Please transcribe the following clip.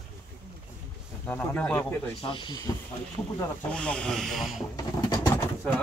나는 안 해봐고 난 초보자라 배우려고 내가 하는 거예요. 자.